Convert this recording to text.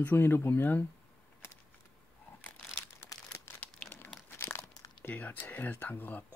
순위를 보면 얘가 제일 단 것 같고.